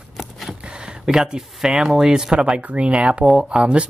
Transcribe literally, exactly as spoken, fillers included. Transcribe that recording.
We got the Families put up by Green Apple. Um, this